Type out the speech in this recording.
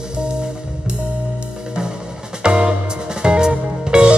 (no speech)